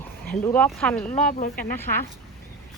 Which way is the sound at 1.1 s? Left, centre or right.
Left.